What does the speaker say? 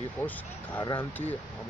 იყოს გარანტი ამ.